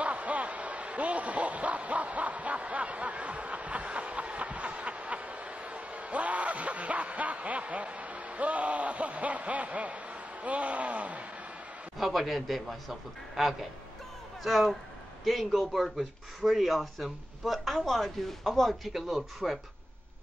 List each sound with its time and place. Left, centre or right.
0.0 s a man's voice: right
12.0 s speech: centre
18.9 s speech: centre